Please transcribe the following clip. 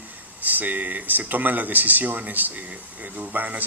Se toman las decisiones urbanas.